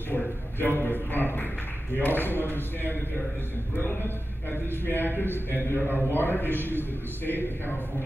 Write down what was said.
Court dealt with properly. We also understand that there is embrittlement at these reactors, and there are water issues that the state of California